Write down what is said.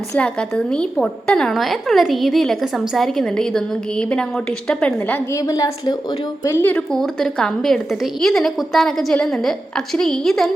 മനസ്സിലാക്കാത്തത്, നീ പൊട്ടനാണോ എന്നുള്ള രീതിയിലൊക്കെ സംസാരിക്കുന്നുണ്ട്. ഇതൊന്നും ഗേബിന് അങ്ങോട്ട് ഇഷ്ടപ്പെടുന്നില്ല. ഗേബ് ലാസ്റ്റിൽ ഒരു വലിയൊരു കൂർത്തൊരു കമ്പി എടുത്തിട്ട് ഈതനെ കുത്താനൊക്കെ ചെല്ലുന്നുണ്ട്. Actually Ethan